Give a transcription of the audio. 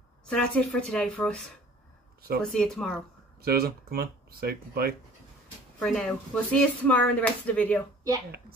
So that's it for today for us. So we'll see you tomorrow. Susan, come on, say goodbye. For now. We'll see you tomorrow in the rest of the video. Yeah.